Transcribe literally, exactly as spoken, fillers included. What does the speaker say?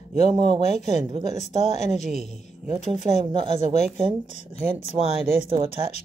You're more awakened. We've got the star energy. Your twin flame not as awakened, hence why they're still attached.